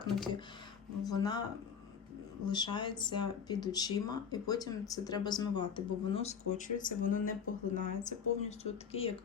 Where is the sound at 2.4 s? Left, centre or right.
Centre.